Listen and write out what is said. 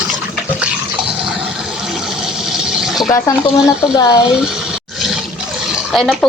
Hugasan ko muna to, guys. Tayo na po.